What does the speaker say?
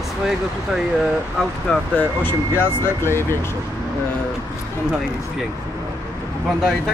Swojego tutaj autka te 8 gwiazdek. Kleję większe. No i pięknie. No. To pan daje tak.